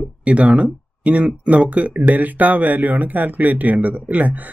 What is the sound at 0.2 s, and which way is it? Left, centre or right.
Speech, right.